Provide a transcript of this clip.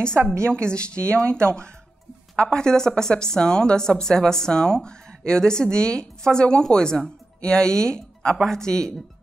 Nem sabiam que existiam. Então, a partir dessa percepção, dessa observação, eu decidi fazer alguma coisa. E aí, a partir